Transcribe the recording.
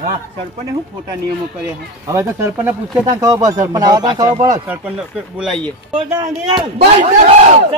સરપંચે શું ખોટા નિયમો કર્યા? હવે તો સરપંચને પૂછશે ત્યાં ખબર પડે, સરપંચ આવે ત્યાં ખબર પડે. સરપંચ બોલાવીએ. બંધ કરો.